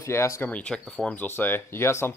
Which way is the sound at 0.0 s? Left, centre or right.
Left.